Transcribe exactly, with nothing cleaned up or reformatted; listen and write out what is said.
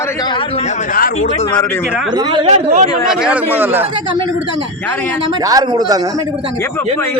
யார் கொடுத்தது மறுபடியும்? கேளுங்க முதல்ல. கம்ப்ளைண்ட் கொடுத்தாங்க. யாருங்க? யாருங்க கொடுத்தாங்க? கம்ப்ளைண்ட் கொடுத்தாங்க. எப்ப?